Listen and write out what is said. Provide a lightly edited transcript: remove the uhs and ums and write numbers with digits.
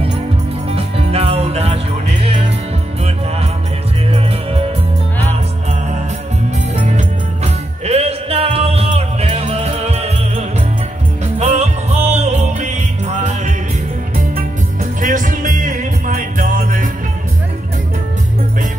Now that you're near, good time is here. Last night. It's now or never. Come hold me tight. Kiss me, my darling. Baby.